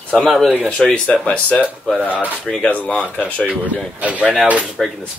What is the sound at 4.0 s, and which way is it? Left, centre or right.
Speech, right.